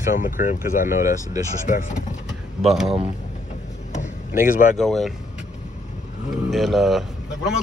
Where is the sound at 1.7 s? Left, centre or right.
Left.